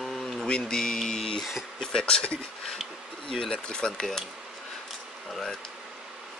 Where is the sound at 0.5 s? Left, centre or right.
Centre.